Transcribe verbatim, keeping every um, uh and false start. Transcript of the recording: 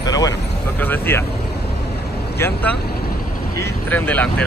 Pero bueno, lo que os decía, llanta y tren delantero.